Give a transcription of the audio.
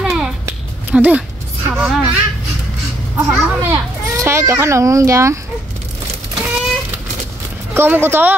Nè. Hả tư? Sai cho con đồng luôn chăng? Cô một cô to.